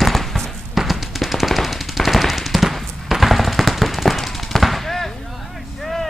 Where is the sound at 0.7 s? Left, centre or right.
Centre.